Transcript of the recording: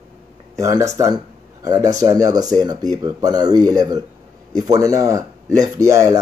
You understand? And that's why I go say, you know, people, on a real level, if one not left the island.